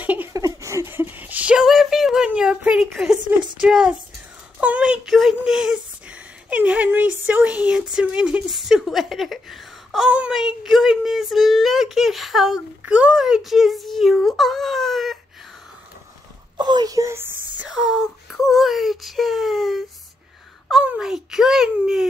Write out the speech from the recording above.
Show everyone your pretty Christmas dress. Oh my goodness. And Henry's so handsome in his sweater. Oh my goodness, look at how gorgeous you are. Oh, you're so gorgeous. Oh my goodness.